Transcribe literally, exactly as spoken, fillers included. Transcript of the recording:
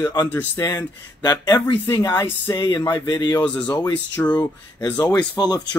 Understand that everything I say in my videos is always true, is always full of truth.